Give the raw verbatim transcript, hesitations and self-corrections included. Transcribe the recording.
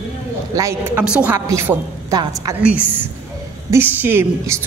Like, I'm so happy for that. At least this shame is.